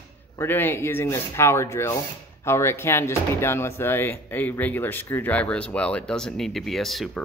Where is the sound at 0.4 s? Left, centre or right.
Left.